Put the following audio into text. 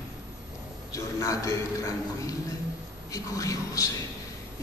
Giornate tranquille e curiose.